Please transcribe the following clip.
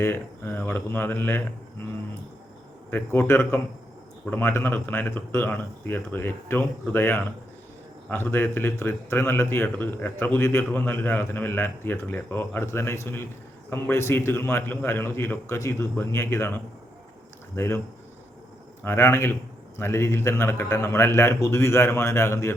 വടക്കുന്നാഥനിലെ തെക്കോട്ടിറക്കം കുടമാറ്റം നടത്തുന്നതിന് തൊട്ട് ആണ് തിയേറ്റർ. ഏറ്റവും ഹൃദയമാണ്. ആ ഹൃദയത്തിൽ ഇത്രയും നല്ല തിയേറ്റർ, എത്ര പുതിയ തിയേറ്റർ വന്നാലും രാഗത്തിന് വെല്ലാൻ തിയേറ്ററിലെ. അപ്പോൾ അടുത്ത് തന്നെ ഈ സുനിൽ കംപ്ലീറ്റ് സീറ്റുകൾ മാറ്റലും കാര്യങ്ങളും ചെയ്യലൊക്കെ ചെയ്ത് ഭംഗിയാക്കിയതാണ്. എന്തായാലും ആരാണെങ്കിലും നല്ല രീതിയിൽ തന്നെ നടക്കട്ടെ. നമ്മളെല്ലാവരും പൊതുവികാരമാണ് രാഗം തിയേറ്റർ.